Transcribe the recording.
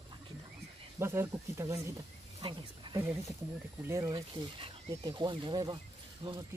Vas a ver, Cuquita, Blanquita. Pero viste como de culero este Juan de Beba. No.